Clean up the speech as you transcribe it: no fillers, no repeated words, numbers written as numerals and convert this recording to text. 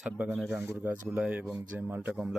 ছাদ বাগানের আঙ্গুর গাছগুলায় এবং যে মালটা কমলা।